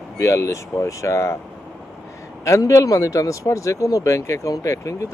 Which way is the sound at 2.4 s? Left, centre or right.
Left.